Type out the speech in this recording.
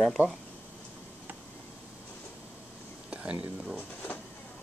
Grandpa. Tiny little.